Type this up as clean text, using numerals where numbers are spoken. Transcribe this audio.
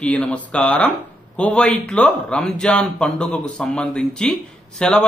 నమస్కారం. కువైట్ లో రంజాన్ పండుగకు సంబంధించి సెలవుల.